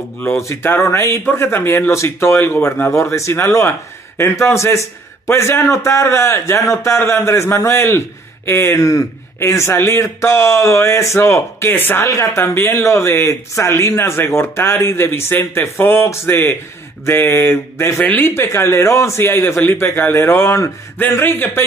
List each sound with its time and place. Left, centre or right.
0.4 s speech: left
12.0 s speech: left
18.5 s speech: left
21.0 s speech: left